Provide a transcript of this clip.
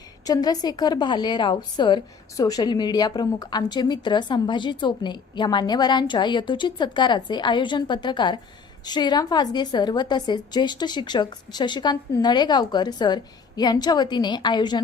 Chandrashekhar Bhalerao sir, social media प्रमुख आमचे मित्र संभाजी चोपणे या मान्यवरांच्या यथोचित सत्काराचे आयोजन पत्रकार श्रीराम फाजगे सर व तसेच ज्येष्ठ शिक्षक शशिकांत नळेगावकर सर यांच्या वतीने आयोजन.